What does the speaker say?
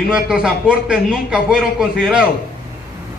Y nuestros aportes nunca fueron considerados.